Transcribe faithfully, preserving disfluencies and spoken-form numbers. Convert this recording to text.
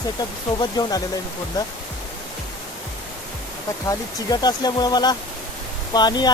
Setup सोबत घेऊन आलेलो आहे मी पूर्ण. आता खाली चिकट असल्यामुळे मला पाणी.